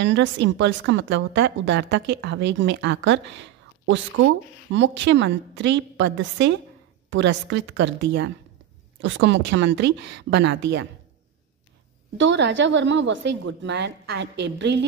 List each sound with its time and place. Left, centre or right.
0.0 s a woman's voice: right
12.2 s a woman's voice: right